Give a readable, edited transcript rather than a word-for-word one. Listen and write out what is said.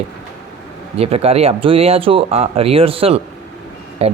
જે પ્રકારે આપ જોઈ રહ્યા છો આ રિહર્સલ.